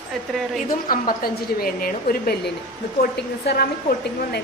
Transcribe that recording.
എത്ര? ഇതും 55 രൂപ തന്നെയാണ് ഒരു ബെല്ലിന്. ഇത് coating, ceramic coating.